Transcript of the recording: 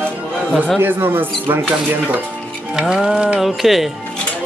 Los pies nomás van cambiando. Ah, ok.